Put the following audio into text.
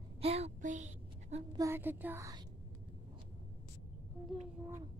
Help me! I'm about to die. There's water.